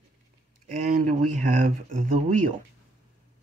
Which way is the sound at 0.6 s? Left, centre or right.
Right.